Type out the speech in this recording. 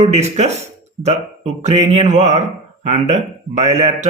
To discuss the Ukrainian war and bilateral.